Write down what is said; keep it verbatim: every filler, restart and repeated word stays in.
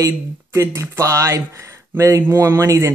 Made fifty-five, made more money than